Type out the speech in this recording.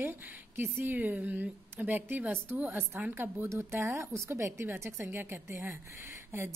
किसी व्यक्ति, वस्तु, स्थान का बोध होता है उसको व्यक्तिवाचक संज्ञा कहते हैं।